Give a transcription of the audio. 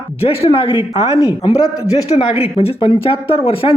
ज्येष्ठ नागरिक आणि अमृत ज्येष्ठ नागरिक म्हणजे 75 वर्षां.